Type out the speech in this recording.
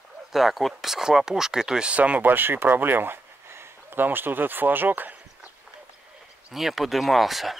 Так, вот с хлопушкой, то есть самые большие проблемы. Потому что вот этот флажок не подымался.